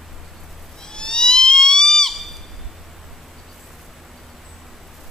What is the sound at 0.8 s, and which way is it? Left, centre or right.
Owl, centre.